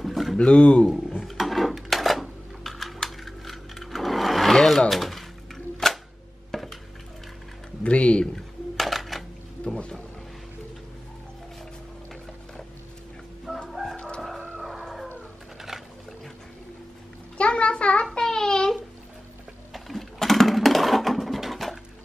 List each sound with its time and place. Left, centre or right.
0.0 s pigeon: centre
0.4 s speech: left
1.2 s roaring cats: centre
1.8 s a sound: centre
5.8 s camera: centre
6.5 s dishes: centre
7.8 s a sound: left
8.4 s coin: centre
13.7 s chicken: centre
13.9 s chicken: left
17.4 s a sound: left
18.2 s a sound: centre
19.7 s sewing machine: centre